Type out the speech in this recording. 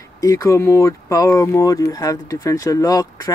Eco mode, power mode, you have the differential lock,